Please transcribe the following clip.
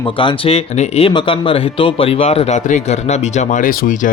મકાન છે અને એ મકાનમાં રહેતો પરિવાર રાત્રે ઘરના બીજા માળે સૂઈ જાય.